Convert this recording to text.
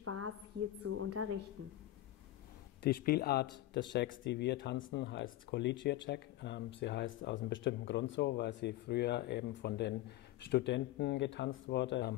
Spaß, hier zu unterrichten. Die Spielart des Shags, die wir tanzen, heißt Collegiate Shag. Sie heißt aus einem bestimmten Grund so, weil sie früher eben von den Studenten getanzt wurde.